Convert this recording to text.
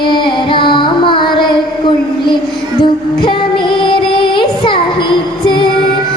രാമറക്കുള്ളിൽ ദുഃഖമേറെ സഹിച്ച്.